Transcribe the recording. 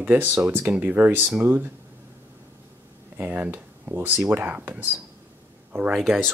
This, so it's going to be very smooth, and we'll see what happens. Alright guys,